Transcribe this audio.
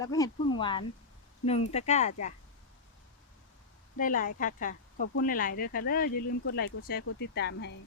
แล้วก็เห็ดผึ้งหวานหนึ่งตะกร้าจ้ะ ได้หลายคักค่ะ ขอบคุณหลายๆเด้อค่ะเด้ออย่าลืมกดไลค์กดแชร์กดติดตามให้